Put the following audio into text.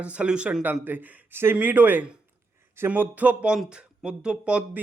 সলিউশনটা আনতে। সেই মিডওয়ে, সে মধ্যপথ।